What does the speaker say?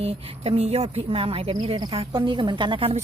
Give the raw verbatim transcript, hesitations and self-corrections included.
จะมียอดผลิมาใหม่แบบนี้เลยนะคะต้นนี้ก็เหมือนกันนะคะท่านผู้